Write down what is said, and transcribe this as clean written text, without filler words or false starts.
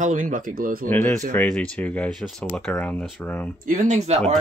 Halloween bucket glows a little bit, It is crazy too, guys, just to look around this room. Even things that aren't.